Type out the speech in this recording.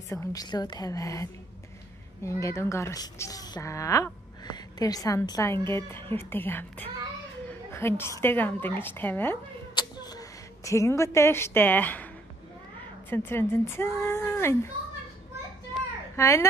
Хөнжлөө тавиад ингээд өнгө оруулчлаа. Тэр сандлаа ингээд юутайгаа хамт, хөнжилтэйгээ хамт ингэж тавиад тэгэнгүүтээ штэ. Цэн цэн цэн цэн. I.